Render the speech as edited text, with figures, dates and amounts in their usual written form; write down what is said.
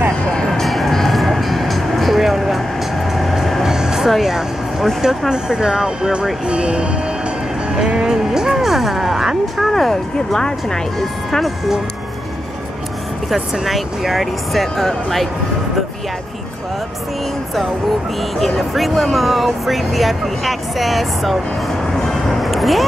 So yeah, we're still trying to figure out where we're eating. And yeah, I'm trying to get live tonight. It's kind of cool because tonight we already set up like the VIP club scene. So we'll be getting a free limo, free VIP access. So yeah.